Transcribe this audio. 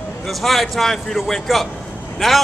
It's high time for you to wake up. Now.